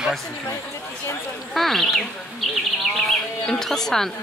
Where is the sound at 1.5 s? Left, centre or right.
Centre.